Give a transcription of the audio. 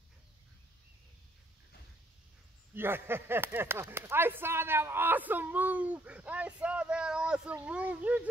Yeah, I saw that awesome move. I saw that awesome move. You